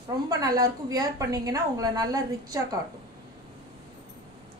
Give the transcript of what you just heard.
ரொம்ப நல்லாயிருக்கும். வியர் பண்ணிங்கன்னா உங்களை நல்லா ரிச்சாக காட்டும்.